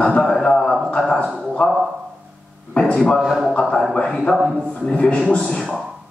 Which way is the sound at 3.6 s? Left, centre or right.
Centre.